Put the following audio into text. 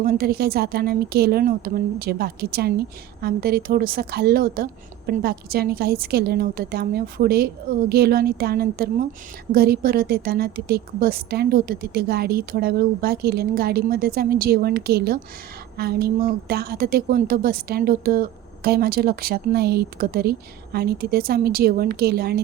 जेवण तरी काही जाताना मी केलं नव्हतं, म्हणजे बाकीच्यांनी, आम्ही तरी थोडंसं खाल्लं होतं, पण बाकीच्यांनी काहीच केलं नव्हतं. त्यामुळे पुढे गेलो आणि त्यानंतर मग घरी परत येताना तिथे एक बसस्टँड होतं, तिथे गाडी थोडा वेळ उभा केली आणि गाडीमध्येच आम्ही जेवण केलं. आणि मग आता ते कोणतं बसस्टँड होतं काही माझ्या लक्षात नाही इतकं तरी, आणि तिथेच आम्ही जेवण केलं. आणि.